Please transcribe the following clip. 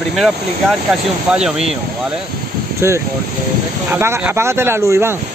Primero explicar que ha sido un fallo mío, ¿vale? Sí. Porque apágate la luz, Iván.